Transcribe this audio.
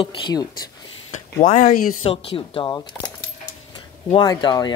Cute. Why are you so cute, dog? Why, Dahlia?